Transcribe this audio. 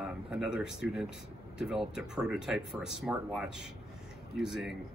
Another student developed a prototype for a smartwatch using